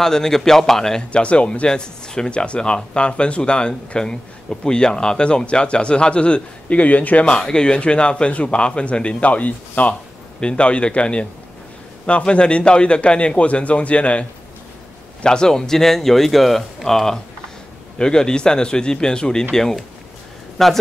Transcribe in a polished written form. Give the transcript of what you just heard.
它的那个标靶呢，假设我们现在随便假设哈，当然分数当然可能有不一样啊，但是我们只要假设它就是一个圆圈嘛，一个圆圈它的分数把它分成0到1啊，0到1的概念。那分成0到1的概念过程中间呢，假设我们今天有一个离散的随机变数0.5，那这。